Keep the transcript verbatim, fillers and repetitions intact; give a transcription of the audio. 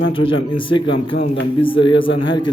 Hocam Instagram kanalından bizlere yazan herkese